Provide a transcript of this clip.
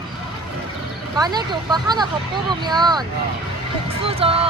만약에 오빠 하나 더 뽑으면 복수전.